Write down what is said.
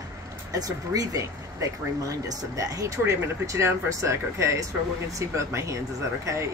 It's a breathing that can remind us of that. Hey, Torty, I'm going to put you down for a sec, okay? So everyone can see both my hands. Is that okay?